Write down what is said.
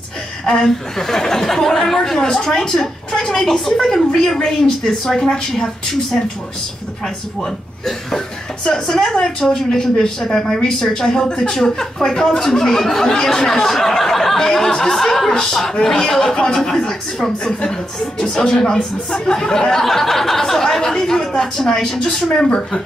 But what I'm working on is trying to maybe see if I can rearrange this so I can actually have two centaurs for the price of one. So now that I've told you a little bit about my research, I hope that you'll quite confidently on the internet be able to distinguish real quantum physics from something that's just utter nonsense. So I will leave you with that tonight, and just remember,